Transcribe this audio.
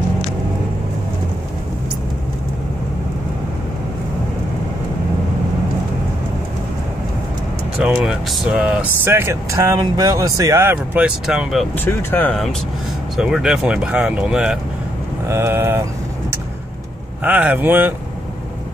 It's on its second timing belt. Let's see, I have replaced the timing belt 2 times, so we're definitely behind on that. I have went